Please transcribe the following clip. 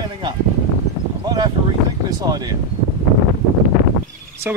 Up. I might have to rethink this idea. So